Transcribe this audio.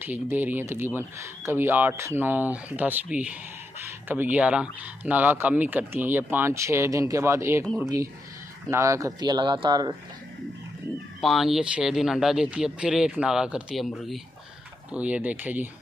ठीक दे रही हैं तकरीबन, कभी 8, 9, 10 भी, कभी 11। नागा कम ही करती हैं। ये 5-6 दिन के बाद एक मुर्गी नागा करती है, लगातार 5 या 6 दिन अंडा देती है, फिर एक नागा करती है मुर्गी। तो ये देखें जी।